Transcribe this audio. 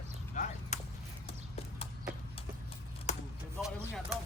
ได้ เดาะเลยมึงเนี่ยเดาะ